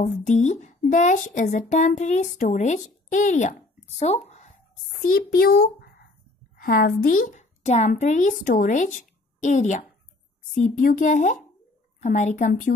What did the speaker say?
Of the dash is a temporary storage area. So CPU have the temporary storage area. CPU क्या है? हमारे computer.